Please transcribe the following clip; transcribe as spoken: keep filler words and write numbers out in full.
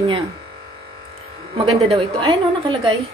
Niya, maganda daw ito. Ay, no, nakalagay.